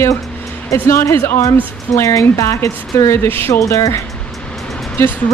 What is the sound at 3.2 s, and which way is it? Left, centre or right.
Speech, left.